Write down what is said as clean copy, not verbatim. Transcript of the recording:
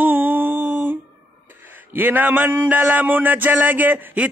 ఇనమండలమున చెలగే.